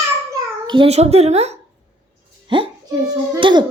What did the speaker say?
কি জানি শব্দ এলো না? হ্যাঁ।